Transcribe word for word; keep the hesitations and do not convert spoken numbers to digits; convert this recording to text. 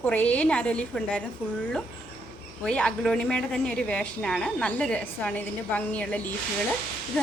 കുറേ narrow leaf ഉണ്ടായിരുന്നു, ഫുള്ളും പോയി. അഗ്ലോണിമയുടെ തന്നെ ഒരു വേഷനാണ്. നല്ല രസമാണ് ഇതിന്റെ ഭംഗിയുള്ള ലീഫുകൾ. ഇത്.